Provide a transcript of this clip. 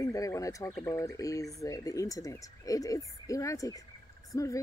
Thing that I want to talk about is the internet. It's erratic. It's not very.